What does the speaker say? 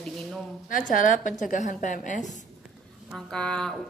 Diminum. Nah, cara pencegahan PMS? Langkah.